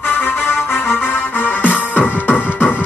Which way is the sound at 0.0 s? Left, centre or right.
Left.